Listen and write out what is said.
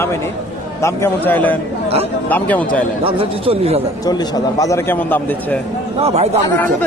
নামেনি। দাম কেমন চাইলেন? দাম কেমন চাইলেন? দাম হচ্ছে 40,000। 40,000। বাজারে কেমন দাম দিচ্ছে? না ভাই, দাম দিচ্ছে।